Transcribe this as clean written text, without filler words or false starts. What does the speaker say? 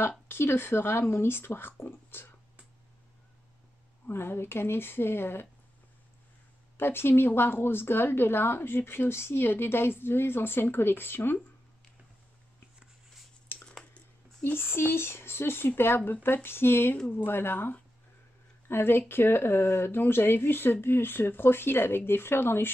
Qui le fera, mon histoire compte. Voilà, avec un effet papier miroir rose gold. Là, j'ai pris aussi des dies des anciennes collections. Ici, ce superbe papier, voilà. Avec, donc j'avais vu ce profil avec des fleurs dans les